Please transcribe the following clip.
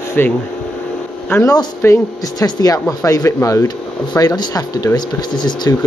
Thing. And last thing, just testing out my favourite mode. I'm afraid I just have to do this because this is too good.